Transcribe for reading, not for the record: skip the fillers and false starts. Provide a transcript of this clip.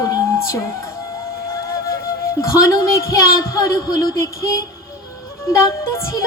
হরিণ চোখ। ঘন মেঘে আধার হলো দেখে ডাকতেছিল।